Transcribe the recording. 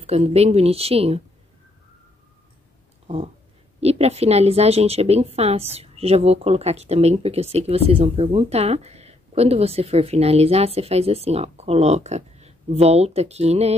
Ficando bem bonitinho. Ó. E pra finalizar, gente, é bem fácil. Já vou colocar aqui também, porque eu sei que vocês vão perguntar. Quando você for finalizar, você faz assim, ó, coloca, volta aqui, né?